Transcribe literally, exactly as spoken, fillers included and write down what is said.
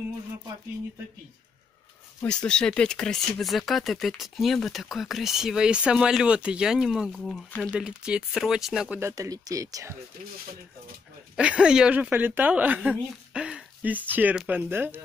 Можно папе и не топить. Ой, слушай, опять красивый закат, опять тут небо такое красивое. И самолеты, я не могу. Надо лететь, срочно куда-то лететь. Ты уже полетала. Я уже полетала? Лимит. Исчерпан, да? Да.